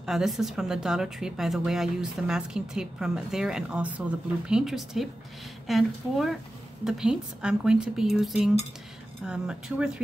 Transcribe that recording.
This is from the Dollar Tree, by the way. I used the masking tape from there and also the blue painter's tape. And for the paints, I'm going to be using 2 or 3.